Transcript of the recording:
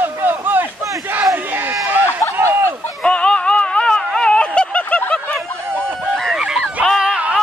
Go, push, push, push! Oh.